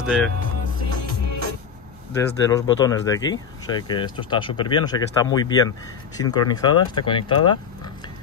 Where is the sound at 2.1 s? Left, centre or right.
Centre.